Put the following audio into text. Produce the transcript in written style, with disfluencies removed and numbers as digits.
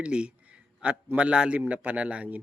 At malalim na panalangin.